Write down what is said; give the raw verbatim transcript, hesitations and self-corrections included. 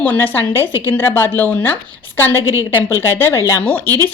మొన్న సండే సికింద్రాబాద్లో ఉన్న స్కందగిరి టెంపుల్కి అయితే వెళ్ళాము. ఇది.